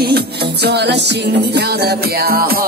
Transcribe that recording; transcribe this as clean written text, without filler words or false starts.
做了心跳的标。